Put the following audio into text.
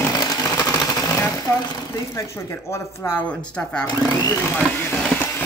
Now, folks, please make sure you get all the flour and stuff out because we really want it, you know.